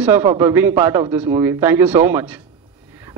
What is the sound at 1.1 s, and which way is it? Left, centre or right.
A man's voice, centre.